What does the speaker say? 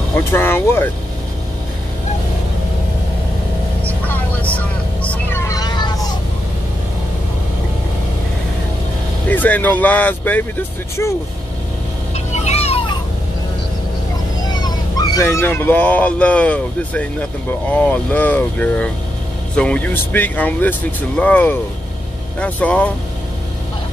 I'm trying what? You come with some smooth lies. These ain't no lies, baby. This the truth. This ain't nothing but all love. This ain't nothing but all love, girl. So when you speak, I'm listening to love. That's all.